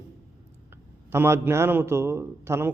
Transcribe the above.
తమ అజ్ఞానముతో తనము.